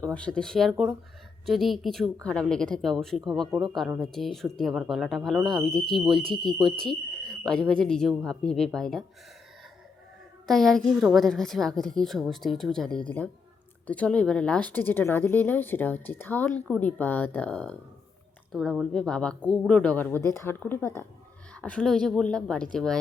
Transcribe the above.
আমার সাথে শেয়ার করো। যদি কিছু খারাপ লেগে থাকে অবশ্যই ক্ষমা করো, কারণ হচ্ছে সত্যি আমার গলাটা ভালো না, আমি যে কী বলছি কী করছি মাঝে মাঝে নিজেও ভেবে পাই না। তাই আর কি তোমাদের কাছে আগে থেকেই সমস্ত কিছু জানিয়ে দিলাম। তো চলো এবারে লাস্টে যেটা না দিলেই নয় সেটা হচ্ছে থানকুনি পাতা। তোমরা বলবে বাবা কুমড়ো ডগার মধ্যে থানকুনি পাতা, আসলে ওই যে বললাম বাড়িতে মায়ের।